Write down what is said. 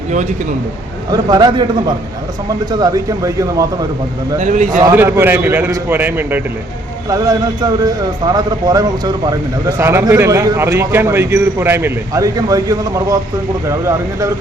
യോജിക്കുന്നുണ്ട്. അവർ പരാതിയായിട്ടൊന്നും പറഞ്ഞില്ല. അവരെ സംബന്ധിച്ച് അത് അറിയിക്കാൻ വൈകിയെന്ന് മാത്രം അവർ പറഞ്ഞില്ല. നിലവിൽ അതിലൊരു പോരായ്മയില്ലേ? അതിലൊരു പോരായ്മ ഉണ്ടായിട്ടില്ലേ? അല്ല, അതിനകത്ത് അവർ സ്ഥാനാർത്ഥിയുടെ പോരായ്മയെ കുറിച്ച് അവർ പറയുന്നില്ല. അവർ സ്ഥാനാർത്ഥിയുടെ അല്ല, അറിയിക്കാൻ വൈകിയതൊരു പോരായ്മയില്ലേ? അറിയിക്കാൻ വൈകിയെന്നുള്ള മറുഭാഗത്തും കൊടുക്കുക. അവർ അറിഞ്ഞില്ല, അവർ.